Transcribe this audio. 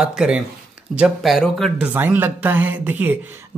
बात करें जब पैरों का डिज़ाइन लगता है, देखिए।